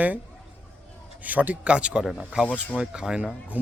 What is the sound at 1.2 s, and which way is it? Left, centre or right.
A man's voice, right.